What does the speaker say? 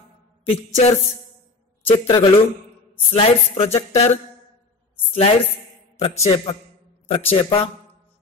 Pictures ಚಿತ್ರಗಳು, slides projector slides ಪ್ರಕ್ಷೇಪ.